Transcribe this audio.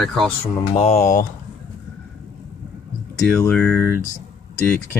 Across from the mall, Dillard's, Dick's.